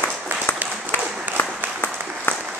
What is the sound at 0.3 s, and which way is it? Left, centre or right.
Applause, right.